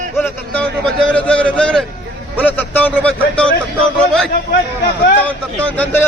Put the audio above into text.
बोलो 57 रुपये, जगरे, जगरे, जगरे. बोलो 57 रुपये, 57, 57 रुपये, 57, 57.